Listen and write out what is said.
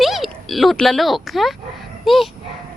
นี่หลุดละลูกฮะ นี่